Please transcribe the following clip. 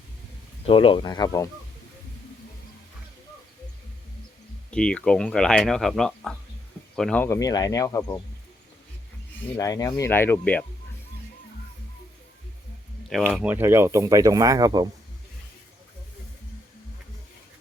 ทั่วโลกนะครับผม ขี้โกงก็หลายเนาะครับเนาะ คนเฮาก็มีหลายแนวครับผม มีหลายแนวมีหลายรูปแบบ แต่ว่าหัวเชาเย้าตรงไปตรงมาครับผม